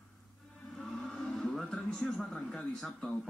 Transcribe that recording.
La tradició es va trencar dissabte al